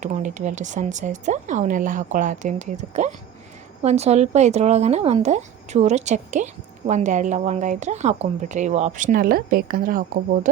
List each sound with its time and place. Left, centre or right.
0.0 s speech: right